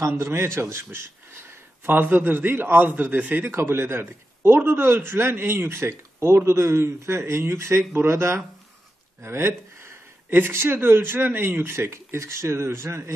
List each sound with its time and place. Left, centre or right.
0.2 s a man's voice: right
1.9 s a man's voice: right
3.5 s a man's voice: right